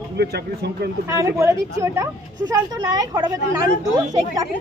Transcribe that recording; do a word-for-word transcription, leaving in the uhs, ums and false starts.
স্কুলের চাকরি সংক্রান্ত। হ্যাঁ, আমি বলে দিচ্ছি ওটা। সুশান্ত নায়ক হরবেতে নান্টু শেখ চাকরি।